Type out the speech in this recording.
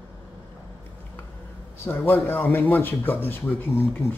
So, I mean, once you've got this working and